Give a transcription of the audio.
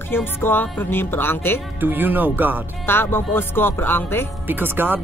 ខ្ញុំស្គាល់ព្រះនាមព្រះអង្គទេ? Do you know God? តើបងប្អូនស្គាល់ព្រះអង្គទេ? Because God